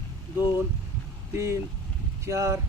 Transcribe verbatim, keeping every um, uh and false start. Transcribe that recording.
दोन, तीन, चार.